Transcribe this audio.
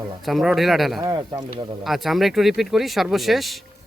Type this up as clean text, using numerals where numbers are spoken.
চামড়াও ঢিলা ঢালা। হ্যাঁ, চাম ঢিলা ঢালা। আচ্ছা, আমরা একটু রিপিট করি সর্বশেষ।